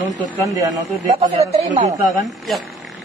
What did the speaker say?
Nuntut kan dia nuntut dia Bapak sudah terima. 10 juta kan? Ya.